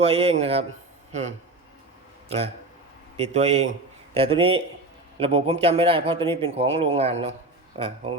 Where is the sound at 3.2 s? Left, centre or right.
Right.